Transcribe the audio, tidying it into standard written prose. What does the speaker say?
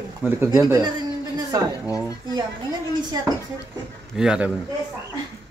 Mau dikerjain tuh ya? Benerin. Oh. Iya, mendingan inisiatif Iya, ada benar. desa.